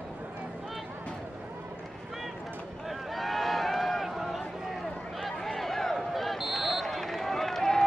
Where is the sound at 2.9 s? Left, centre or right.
Centre.